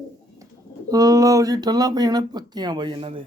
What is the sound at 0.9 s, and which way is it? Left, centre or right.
A man's voice, centre.